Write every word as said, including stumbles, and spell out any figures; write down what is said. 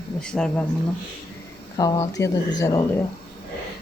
Arkadaşlar ben bunu. Kahvaltıya da güzel oluyor.